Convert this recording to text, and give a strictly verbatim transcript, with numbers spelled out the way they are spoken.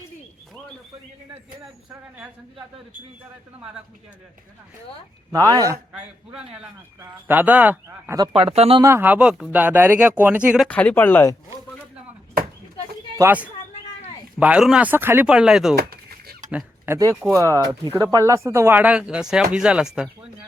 हो, लपत गेली ना ते नाही, दुसरा काय नाही. ह्या संधीला आता रिपेरिंग करायचं ना, माझा कुठे आले असते ना. नाही. काय पुरा न्यायला नसता. दादा, आता पडताना ना हा बघ, डायरेक्ट या कोणाच्या इकडे खाली पडलाय. हो, बघत ना मग. तो अस- बाहेरून असा खाली पडलाय तो. नाही ते को- इकडे पडला असता तर वाडा असा भिजाला असता. कोण?